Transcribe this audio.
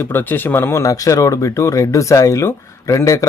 ఇప్పుడు వచ్చేసి మనము నక్ష road bit red సాయిలు 2 ఎకరాల.